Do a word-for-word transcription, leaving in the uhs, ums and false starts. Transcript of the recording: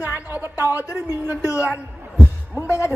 งานอบตจะได้มีเงินเดือน มึงเป็นกระ